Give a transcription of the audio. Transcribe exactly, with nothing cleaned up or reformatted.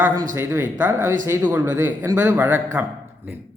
விவாகம் செய்து வைத்தால் அதை செய்து கொள்வது என்பது வழக்கம் அப்படின்னு.